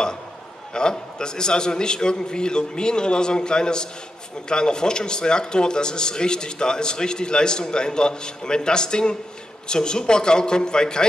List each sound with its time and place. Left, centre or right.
0.7 s a man's voice: left